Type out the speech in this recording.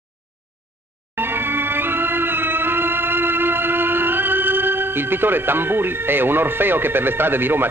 Il pittore Tamburi è un Orfeo che per le strade di Roma